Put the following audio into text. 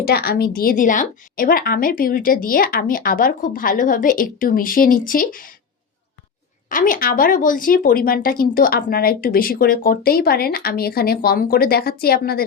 এটা আমি দিয়ে দিলাম। এবার আমের পিউরিটা দিয়ে আমি আবার খুব ভালোভাবে একটু মিশিয়ে নিচ্ছি। আমি আবারও বলছি, পরিমাণটা কিন্তু আপনারা একটু বেশি করে করতেই পারেন, আমি এখানে কম করে দেখাচ্ছি আপনাদের।